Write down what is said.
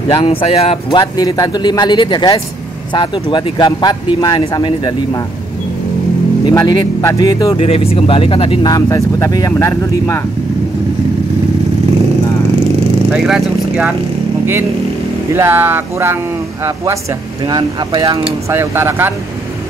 Yang saya buat lilitan itu 5 lilit ya guys. 1, 2, 3, 4, 5. Ini sama ini sudah 5. 5 lilit. Tadi itu direvisi kembali kan tadi 6 saya sebut, tapi yang benar itu 5. Nah, saya kira cukup sekian. Mungkin bila kurang puas ya dengan apa yang saya utarakan,